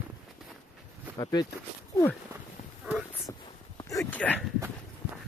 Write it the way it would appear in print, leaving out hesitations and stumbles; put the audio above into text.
Опять. Ой.